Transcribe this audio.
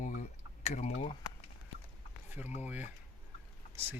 Кермо фірмові.